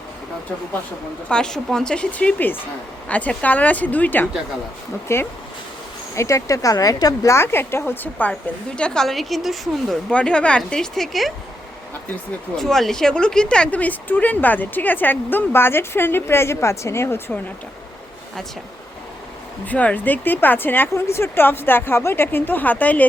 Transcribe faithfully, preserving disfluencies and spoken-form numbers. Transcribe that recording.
এটা হচ্ছে আপু পাঁচশো পঞ্চাশ। পাঁচশো পঞ্চাশে থ্রি পিস। হ্যাঁ। আচ্ছা, কালার আছে দুইটা। দুইটা কালার। ওকে, এটা একটা কালার, একটা ব্ল্যাক, একটা হচ্ছে পার্পেল। দুইটা কালারই কিন্তু সুন্দর। বডি হবে আটত্রিশ থেকে আটত্রিশ থেকে চুয়াল্লিশ। চুয়াল্লিশ। এগুলো কিন্তু একদম স্টুডেন্ট বাজেট, ঠিক আছে? একদম বাজেট ফ্রেন্ডলি প্রাইজে পাচ্ছেন। এ হচ্ছে ওনাটা। আচ্ছা ভিউয়ার্স, দেখতেই পাচ্ছেন। এখন কিছু টপস দেখাবো। এটা কিন্তু হাতায়।